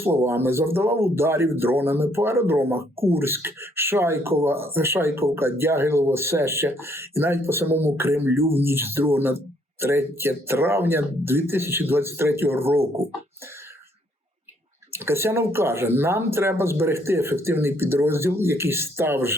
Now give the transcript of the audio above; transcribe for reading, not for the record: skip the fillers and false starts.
Словами, завдавав ударів дронами по аеродромах Курськ, Шайковка, Дягилево, Сеща і навіть по самому Кремлю в ніч з 2 на 3 травня 2023 року. Касьянов каже, нам треба зберегти ефективний підрозділ, який став